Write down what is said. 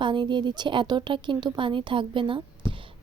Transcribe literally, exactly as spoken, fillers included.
পানি দিয়ে দিচ্ছি, এতটা কিন্তু পানি থাকবে না।